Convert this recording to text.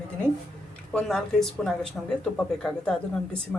ಇದ್ದೀನಿ. ಒಂದು 4-5 ಸ್ಪೂನ್ ಆಗಷ್ಟು ನಮಗೆ ತುಪ್ಪ ಬೇಕಾಗುತ್ತೆ. ಅದು ನಾನು ಬಿಸಿ.